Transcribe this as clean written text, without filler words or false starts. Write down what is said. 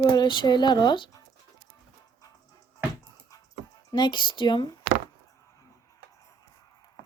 Böyle şeyler var. Next diyorum.